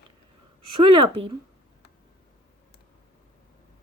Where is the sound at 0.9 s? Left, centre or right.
Right.